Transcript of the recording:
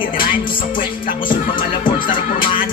Tirahin ko sa puwet. Tapos yung pamala pornstar ang pormahan.